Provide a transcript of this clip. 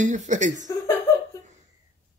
In your face.